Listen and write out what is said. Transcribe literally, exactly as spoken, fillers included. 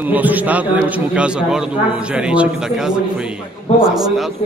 No nosso estado, né? O último caso agora do gerente aqui da casa, que foi assassinado.